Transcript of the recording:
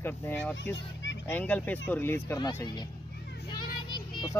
करते हैं और किस एंगल पे इसको रिलीज़ करना चाहिए। तो सब।